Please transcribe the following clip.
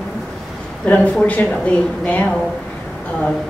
But unfortunately now,